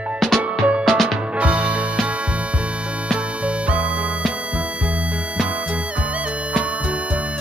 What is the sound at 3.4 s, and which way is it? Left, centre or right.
Music, right.